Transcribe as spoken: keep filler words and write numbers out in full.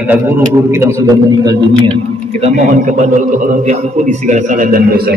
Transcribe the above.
Kita, guru-guru kita yang sudah meninggal dunia. Kita mohon kepada Allah untuk Allah diampuni segala salah dan dosa.